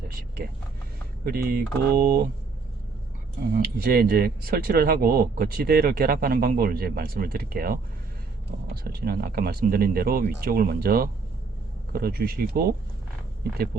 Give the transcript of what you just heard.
쉽게. 그리고 이제 설치를 하고 거치대를 결합하는 방법을 이제 말씀을 드릴게요. 설치는 아까 말씀드린 대로 위쪽을 먼저 걸어 주시고 밑에.